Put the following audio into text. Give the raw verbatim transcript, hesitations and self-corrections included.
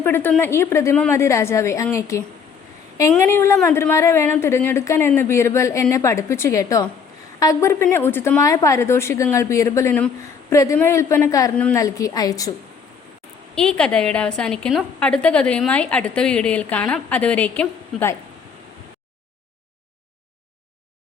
പ്പെടുത്തുന്ന ഈ പ്രതിമ മതി രാജാവേ അങ്ങേക്ക്. എങ്ങനെയുള്ള മന്ത്രിമാരെ വേണം തിരഞ്ഞെടുക്കാൻ എന്ന് ബീർബൽ എന്നെ പഠിപ്പിച്ചു കേട്ടോ. അക്ബർ പിന്നെ ഉചിതമായ പാരിതോഷികങ്ങൾ ബീർബലിനും പ്രതിമ വിൽപ്പനക്കാരനും നൽകി അയച്ചു. ഈ കഥ ഇവിടെ അവസാനിക്കുന്നു. അടുത്ത കഥയുമായി അടുത്ത വീഡിയോയിൽ കാണാം. അതുവരേക്കും ബൈ.